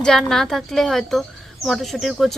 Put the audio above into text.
যার না থাকলে হয়তো মটরশুঁটির কচু।